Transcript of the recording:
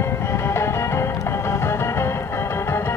(no speech)